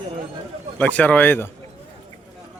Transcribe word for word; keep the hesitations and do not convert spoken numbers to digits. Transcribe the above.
లక్ష అరవై ఐదు.